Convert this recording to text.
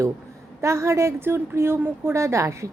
তাহার একজন প্রিয় মুখরা দাসী।